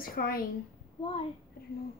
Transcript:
Crying. Why? I don't know.